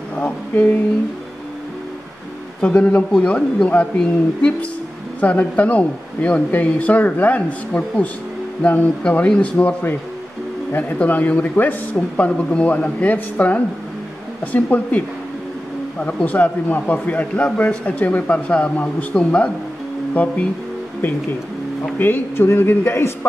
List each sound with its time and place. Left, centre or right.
2.6 s a man's voice: centre
10.8 s a man's voice: left
21.9 s a man's voice: left